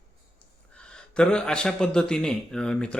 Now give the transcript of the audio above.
तर अशा पद्धतीने मित्र.